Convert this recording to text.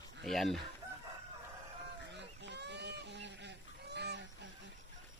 Ayan.